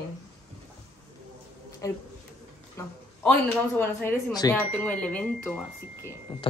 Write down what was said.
No. Hoy nos vamos a Buenos Aires y mañana tengo el evento, así que...